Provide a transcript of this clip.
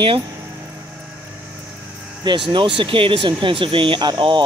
There's no cicadas in Pennsylvania at all.